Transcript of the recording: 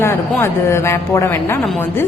இருக்கும், அது போட வேண்டாம். நம்ம வந்து